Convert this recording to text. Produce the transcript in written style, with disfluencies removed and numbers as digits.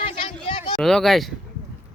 તો ગાઈસ.